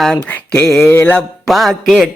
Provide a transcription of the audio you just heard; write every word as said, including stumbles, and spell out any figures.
கேளப்பா.